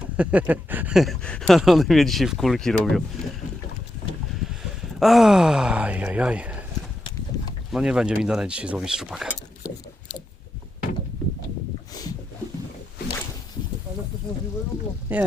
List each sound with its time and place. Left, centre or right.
0.2 s speech: centre
4.9 s speech: centre
7.7 s speech: centre
11.9 s a sound: centre
15.1 s speech: centre